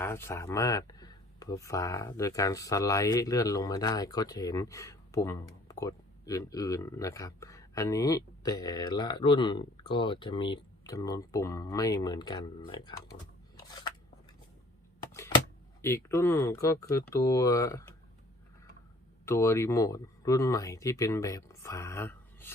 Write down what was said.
สามารถเปิดฝาโดยการสไลด์เลื่อนลงมาได้ก็จะเห็นปุ่มกดอื่นๆนะครับ อันนี้แต่ละรุ่นก็จะมีจำนวนปุ่มไม่เหมือนกันนะครับ อีกรุ่นก็คือตัวรีโมทรุ่นใหม่ที่เป็นแบบฝา